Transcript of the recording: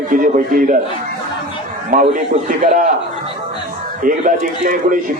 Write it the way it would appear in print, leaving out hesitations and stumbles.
पैकी इधर माऊली कुस्ती करा. एकदा जिंकले कोणी.